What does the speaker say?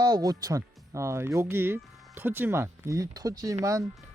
4억 5천. 여기 토지만, 이 토지만.